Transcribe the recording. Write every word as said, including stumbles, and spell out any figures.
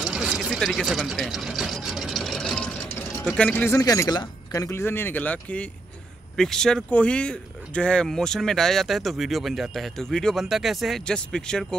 वो कुछ इसी तरीके से बनते हैं। तो कंक्लूजन क्या निकला? कंक्लूजन ये निकला कि पिक्चर को ही जो है मोशन में डाला जाता है तो वीडियो बन जाता है। तो वीडियो बनता कैसे है? जस्ट पिक्चर को।